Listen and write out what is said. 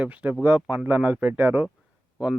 స్టెప్గా పంటలు అన్నది పెట్టారు.